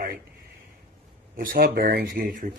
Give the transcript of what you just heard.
Right. Those hub bearings get